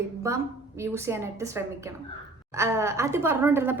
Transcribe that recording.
Lip balm use ചെയ്യാനായിട്ട് ശ്രമിക്കണം. അത് പറഞ്ഞുകൊണ്ടിരുന്നപ്പോൾ.